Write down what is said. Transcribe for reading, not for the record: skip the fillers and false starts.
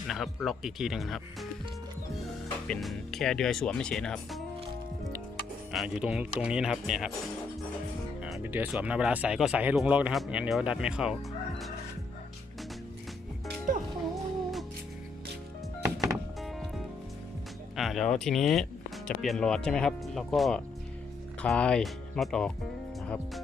นะครับ ล็อกอีกทีหนึ่งนะครับ เป็นแค่เดือยสวมไม่เฉยนะครับ อยู่ตรงนี้นะครับเนี่ยครับ เป็นเดือยสวมนะเวลาใส่ก็ใส่ให้ลงล็อกนะครับงั้นเดี๋ยวดัดไม่เข้า เดี๋ยวทีนี้จะเปลี่ยนหลอดใช่ไหมครับแล้วก็ คลายน็อตออกนะครับ